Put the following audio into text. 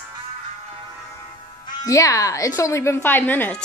Yeah, it's only been 5 minutes.